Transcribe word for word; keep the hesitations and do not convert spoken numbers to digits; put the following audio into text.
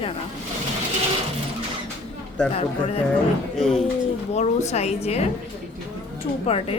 টাকা। তারপর দেখাই এই বড় সাইজের টু পার্টের।